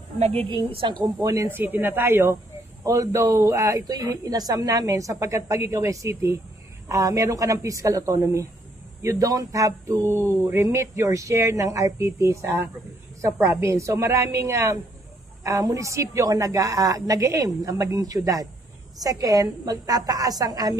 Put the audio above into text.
Magiging isang component city na tayo. Although ito inasam namin sapagkat pag ikaw ay city, meron ka ng fiscal autonomy. You don't have to remit your share ng RPT sa province. So maraming munisipyo ang nag-aim na maging syudad. Second, magtataas ang aming